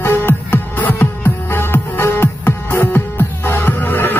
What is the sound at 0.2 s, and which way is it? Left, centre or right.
Music, left.